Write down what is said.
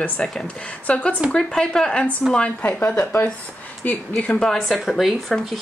A second. So I've got some grid paper and some lined paper that both you can buy separately from